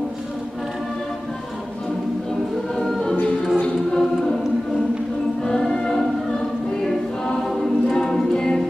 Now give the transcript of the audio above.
We are falling down again.